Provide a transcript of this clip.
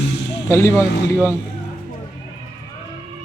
தள்ளி வாங்க, தள்ளி வாங்க.